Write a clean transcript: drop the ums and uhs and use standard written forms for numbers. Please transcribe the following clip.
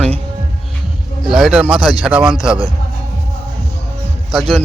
লাঠিটার মাথায় ঝাঁটা বাঁধতে হবে, তার জন্য।